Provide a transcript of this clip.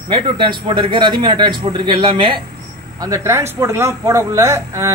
Mettur transport இருக்குது, Rathimeena transport இருக்குது, எல்லாமே. அந்த டிரான்ஸ்போர்ட்டுக்கெல்லாம் போடக்குள்ள.